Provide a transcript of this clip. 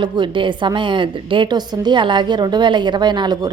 సమయ డేట్ వస్తుంది. అలాగే 2024.